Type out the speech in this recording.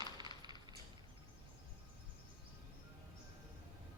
(no speech)